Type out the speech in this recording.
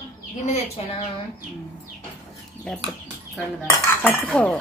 గిన్నె తెచ్చానా? పట్టుకో.